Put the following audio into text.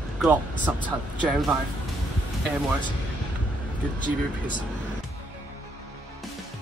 Glock 17 Gen 5 MOS 嘅 GB Pistol。